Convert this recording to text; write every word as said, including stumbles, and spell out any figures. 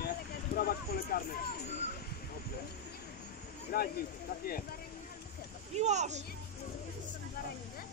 Prowadź pole karne. Dobrze. Graj piłkę, tak jest. Miłosz!